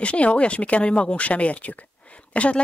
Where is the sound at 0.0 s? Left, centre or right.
Left.